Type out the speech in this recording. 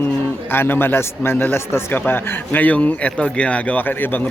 Ana Manalastas ka pa. Ngayong eto, ginagawa ka ng ibang